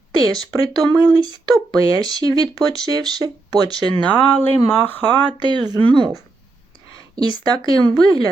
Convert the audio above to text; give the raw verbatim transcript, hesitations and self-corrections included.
Теж притомились, то перші, відпочивши, починали махати знов. І з таким виглядом.